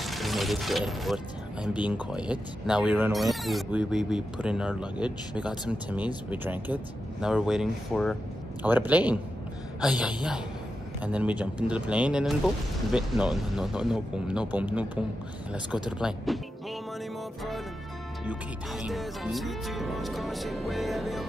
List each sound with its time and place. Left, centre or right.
0.0 s speech: centre
18.2 s speech: centre